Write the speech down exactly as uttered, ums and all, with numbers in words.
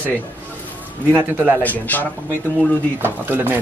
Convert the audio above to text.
Kasi, hindi natin to lalagyan para pag may tumulo dito, katulad na.